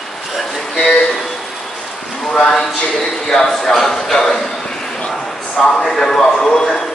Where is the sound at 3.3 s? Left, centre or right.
Centre.